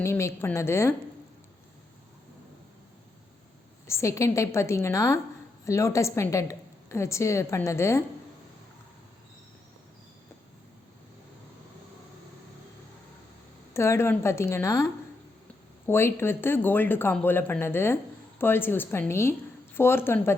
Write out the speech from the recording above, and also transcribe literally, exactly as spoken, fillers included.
Make பண்ணது. Second type பார்த்திங்கன்னா lotus pendant வச்சு பண்ணது. தேர்ட் ஒன் பார்த்திங்கன்னா white with gold காம்போவில் பண்ணது, பேர்ல்ஸ் யூஸ் பண்ணி. Fourth one.